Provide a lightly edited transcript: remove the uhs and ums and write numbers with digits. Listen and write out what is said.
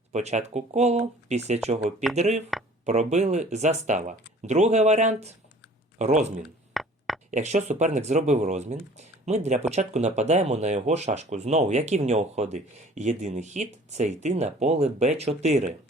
Спочатку коло, після чого підрив, пробили, застава. Другий варіант – розмін. Якщо суперник зробив розмін, ми для початку нападаємо на його шашку. Знову, які в нього ходи? Єдиний хід – це йти на поле B4.